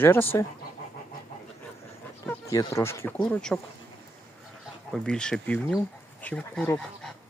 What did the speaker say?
Джерси. Тут є трошки курочок. Побільше півнів, чим курок.